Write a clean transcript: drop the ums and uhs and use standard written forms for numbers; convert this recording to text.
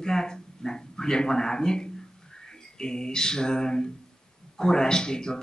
Át, mert ugye van árnyék, és kora estétől.